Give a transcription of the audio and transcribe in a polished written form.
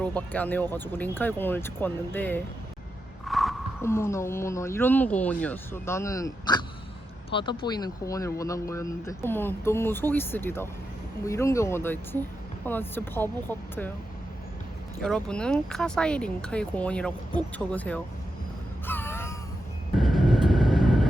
밖에 안 외워가지고 린카이 공원을 찍고 왔는데 어머나 어머나, 이런 공원이었어. 나는 바다 보이는 공원을 원한 거였는데. 어머, 너무 속이 쓰리다. 뭐 이런 경우가 다 있지? 아, 나 진짜 바보 같아요. 여러분은 카사이 린카이 공원이라고 꼭 적으세요.